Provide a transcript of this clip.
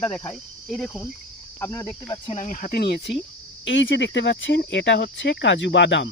দেখাই, এই দেখুন আপনারা দেখতে পাচ্ছেন আমি হাতে নিয়েছি, এই যে দেখতে পাচ্ছেন এটা হচ্ছে কাজু বাদাম।